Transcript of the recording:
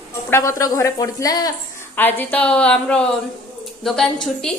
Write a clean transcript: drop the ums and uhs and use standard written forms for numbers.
କପଡ଼ା ପତ୍ର ଘରେ ପଡ଼ିଥିଲା। ଆଜି ତ ଆମର ଦୋକାନ ଛୁଟି।